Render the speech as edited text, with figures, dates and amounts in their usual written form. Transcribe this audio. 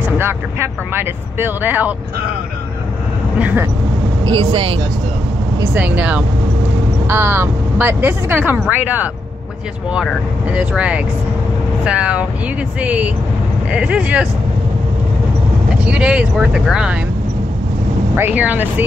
Some Dr. Pepper might have spilled out. No, no, no, no. He's saying no. But this is going to come right up with just water and those rags. So you can see this is just a few days worth of grime right here on the seat.